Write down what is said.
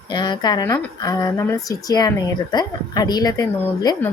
കാരണം നമ്മൾ സ്റ്റിച്ച് ചെയ്യാൻ നേരത്ത് അടിയിലത്തെ നൂല്.